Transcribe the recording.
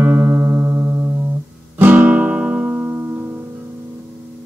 (no speech)